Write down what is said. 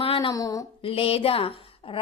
విమానము లేదా.